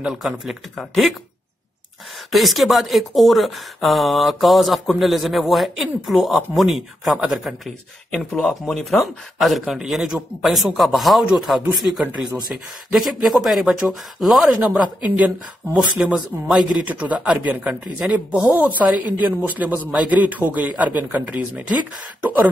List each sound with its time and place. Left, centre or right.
0.0 s speech: centre
2.3 s speech: centre
8.1 s speech: centre
12.9 s speech: centre
14.6 s speech: right
18.5 s speech: right